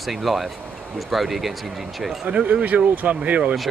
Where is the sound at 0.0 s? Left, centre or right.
Centre.